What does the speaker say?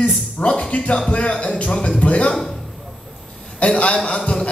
He's rock guitar player and trumpet player. And I'm Anton.